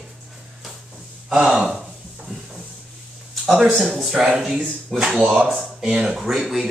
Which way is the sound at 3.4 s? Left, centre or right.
Centre.